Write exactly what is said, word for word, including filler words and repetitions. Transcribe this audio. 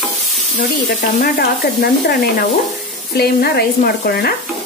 ನೋಡಿ, ಈಗ ಟೊಮ್ಯಾಟೊ ಹಾಕಿದ ನಂತರನೇ ನಾವು ಫ್ಲೇಮ್ನ ರೈಸ್ ಮಾಡ್ಕೊಳ್ಳೋಣ.